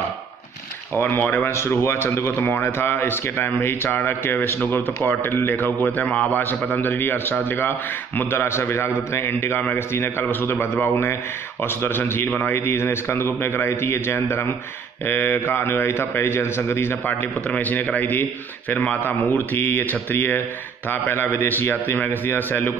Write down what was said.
और मौर्य वंश शुरू हुआ, चंद्रगुप्त मौर्य था। इसके टाइम में ही चाणक्य, विष्णुगुप्त, कौटिल्य लेखक हुए थे। महाभाष्य पतंजलि अर्थशास्त्र लिखा, मुद्रा विशाखदत्त ने, इंडिका मैगस्थीन ने, कल्पसूत्र भद्रबाहु ने और सुदर्शन झील बनवाई थी। इसने स्कंदगुप्त ने कराई थी। ये जैन धर्म का अनुयायी था। पहली जैन संगति इसने पाटलिपुत्र में इसी ने कराई थी। फिर माता मूर थी, ये क्षत्रिय था, पहला विदेशी यात्री मैगस्थीन। सेलुकस।